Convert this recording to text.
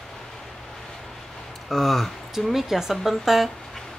चुम्मी क्या सब बनता है?